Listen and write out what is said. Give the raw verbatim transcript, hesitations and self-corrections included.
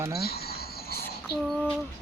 Mana? School.